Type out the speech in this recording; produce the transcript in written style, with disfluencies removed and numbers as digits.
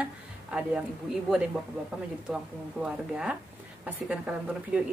Ada yang ibu-ibu, ada yang bapak-bapak menjadi tulang punggung keluarga. Pastikan kalian tonton video.